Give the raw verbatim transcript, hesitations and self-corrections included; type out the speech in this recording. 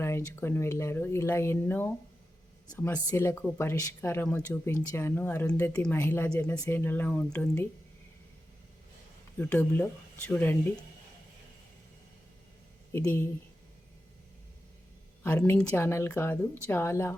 రాయించుకొని వెళ్ళారు. ఇలా ఎన్నో సమస్యలకు పరిష్కారము చూపించాను. అరుంధతి మహిళా జనసేనలో ఉంటుంది, యూట్యూబ్లో చూడండి. ఇది అర్నింగ్ ఛానల్ కాదు, చాలా.